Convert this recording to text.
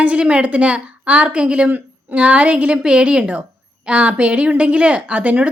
അഞ്ജലി മേഡത്തിന് ആരെങ്കിലും പേടിയുണ്ടോ? പേടിയുണ്ടെങ്കിൽ അതെന്നോട്.